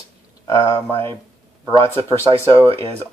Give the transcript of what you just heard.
My Baratza Preciso is